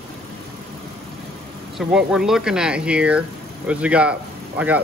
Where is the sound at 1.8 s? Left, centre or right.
Centre.